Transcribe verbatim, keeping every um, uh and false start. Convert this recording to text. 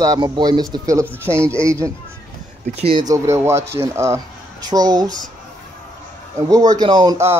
My boy, Mister Phillips, the change agent. The kids over there watching uh, Trolls. And we're working on uh,